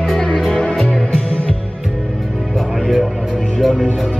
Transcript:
Qui par ailleurs n'avait jamais été.